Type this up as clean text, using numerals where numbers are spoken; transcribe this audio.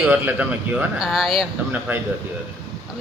એટલે તમે કયો ને. હા, એમ. તમને ફાયદો થયો એટલે.